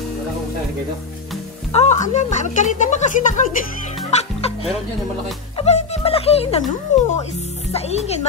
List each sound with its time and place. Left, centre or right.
1.7 s speech: left
4.1 s chicken: centre
5.6 s speech: centre